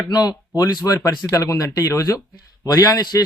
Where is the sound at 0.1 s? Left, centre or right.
Left.